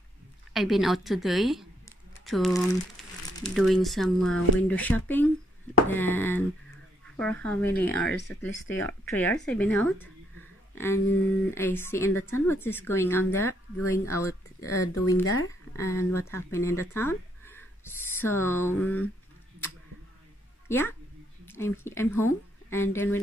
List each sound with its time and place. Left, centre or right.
0.5 s speech: centre
10.7 s a sound: centre
11.5 s a woman's voice: centre
12.1 s speech: left
12.4 s a woman's voice: centre
14.7 s speech: left
15.7 s a woman's voice: centre
20.6 s a woman's voice: centre